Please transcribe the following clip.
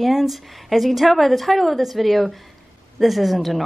And as you can tell by the title of this video, this isn't a